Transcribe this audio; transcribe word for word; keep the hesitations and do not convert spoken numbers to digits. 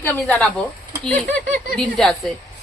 আমি জানাবো কি ডিমটা আছে।